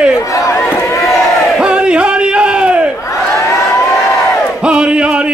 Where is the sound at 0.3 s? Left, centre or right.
Left.